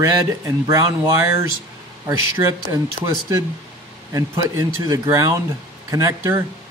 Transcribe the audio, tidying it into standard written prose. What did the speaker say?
Red and brown wires are stripped and twisted and put into the ground connector.